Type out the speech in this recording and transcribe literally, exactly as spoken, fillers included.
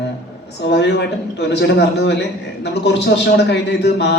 സ്വാഭാവികമായിട്ടും ടോനു ചേട്ടൻ പറഞ്ഞതുപോലെ നമ്മൾ കുറച്ച് വർഷം കൂടെ കഴിഞ്ഞാൽ ഇത് മാ.